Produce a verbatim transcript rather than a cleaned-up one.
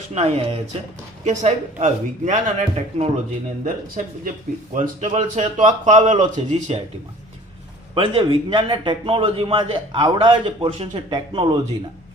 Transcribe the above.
પ્રશ્ન અહીંયા એ છે કે સાહેબ, આ વિજ્ઞાન અને ટેકનોલોજીની અંદર સાહેબ, જે કોન્સ્ટેબલ છે તો આખો આવેલો છે જીસીઈઆરટીમાં, પણ જે વિજ્ઞાન અને ટેકનોલોજીમાં જે આવડા જે પોર્શન છે ટેકનોલોજીના.